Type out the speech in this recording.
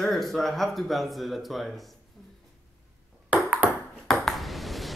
Serve, so I have to bounce it twice.